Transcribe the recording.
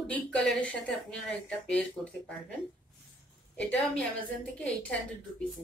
Deep কালারের সাথে আপনারা এটা পেয়ার করতে পারবেন। এটা আমি অ্যামাজন থেকে 800 রুপিস।